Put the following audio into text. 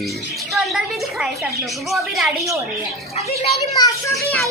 तो अंदर भी दिखाए सब लोग, वो अभी रेडी हो रही है। अभी मेरी मासू भी आई।